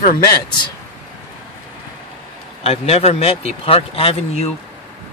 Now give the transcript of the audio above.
I've never met the Park Avenue.